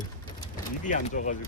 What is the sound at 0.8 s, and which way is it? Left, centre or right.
Speech, left.